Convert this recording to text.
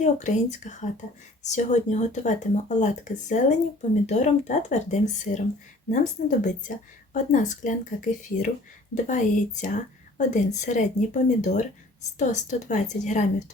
Українська хата. Сьогодні готуватиму оладки з зеленню, помідором та твердим сиром. Нам знадобиться одна склянка кефіру, 2 яйця, один середній помідор, 100-120 г.